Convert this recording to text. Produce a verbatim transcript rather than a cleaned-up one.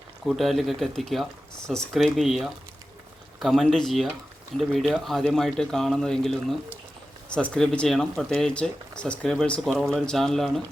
കൂട്ടുകാരിലേക്കൊക്കെ എത്തിക്കുക, സബ്സ്ക്രൈബ് ചെയ്യുക, കമൻറ്റ് ചെയ്യുക. എന്റെ വീഡിയോ ആദ്യമായിട്ട് കാണുന്നതെങ്കിലൊന്ന് സബ്സ്ക്രൈബ് ചെയ്യണം. പ്രത്യേകിച്ച് സബ്സ്ക്രൈബേഴ്സ് കുറവുള്ളൊരു ചാനലാണ്.